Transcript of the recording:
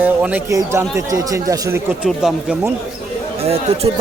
অনেকেই জানতে চেয়েছেন যে আসলে কচুর দাম কেমন। কচুর।